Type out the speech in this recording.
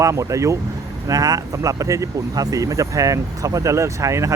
ว่าหมดอายุนะฮะสำหรับประเทศญี่ปุ่นภาษีมันจะแพงเขาก็จะเลิกใช้นะครับ